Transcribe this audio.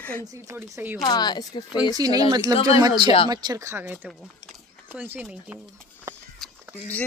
फुंसी थोड़ी सही हो हाँ, इसके फेस नहीं, मतलब जो मच्छर खा गए थे वो फुंसी नहीं थी वो।